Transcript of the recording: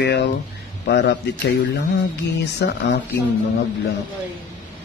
Bell para update kayo lagi sa aking mga vlog.